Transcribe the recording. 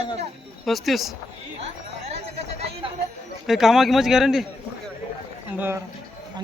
35. काही कामा किमाची गॅरंटी? बरं.